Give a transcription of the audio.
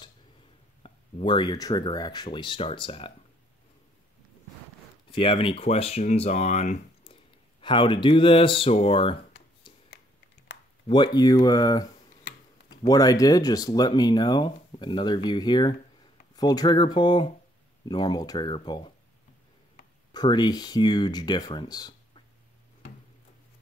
Where your trigger actually starts at. If you have any questions on how to do this or what I did, just let me know. Another view here. Full trigger pull, normal trigger pull. Pretty huge difference.